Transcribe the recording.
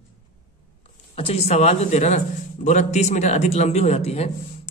अच्छा, ये सवाल जो दे रहा ना, बोला 30 मीटर अधिक लंबी हो जाती है।